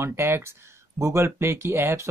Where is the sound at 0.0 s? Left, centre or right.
Right.